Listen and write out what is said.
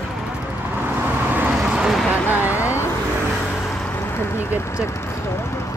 इसमें जाना है। हल्दी गच्चक।